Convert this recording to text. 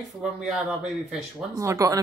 For when we had our baby fish once. I got an